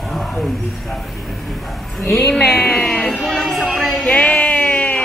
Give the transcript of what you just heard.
Amen. Kulang sa prayer. Yay!